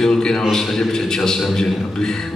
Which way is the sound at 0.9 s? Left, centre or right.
Centre.